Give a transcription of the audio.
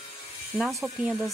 Nas roupinhas das